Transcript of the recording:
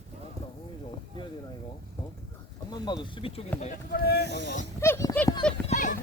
아따, 홍민주 어떻게 해야 되나 이거? 어? 앞만 봐도 수비 쪽인데.